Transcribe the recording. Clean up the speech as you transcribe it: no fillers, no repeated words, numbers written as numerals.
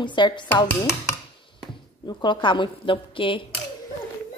Um certo salzinho. Não vou colocar muito não, porque...